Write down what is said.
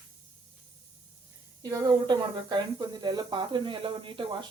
ಇವಾಗ ಊಟ ಮಾಡ್ಬೇಕು, ಕರೆಂಟ್ ಬಂದಿಲ್ಲ. ಎಲ್ಲ ಪಾತ್ರೆನೂ ಎಲ್ಲ ನೀಟಾಗಿ ವಾಶ್.